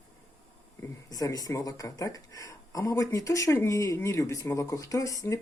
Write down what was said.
Замість молока, так? А мабуть, не то, що не любить молоко, хтось не.